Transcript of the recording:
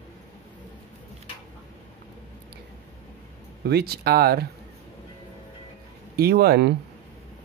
Which are even.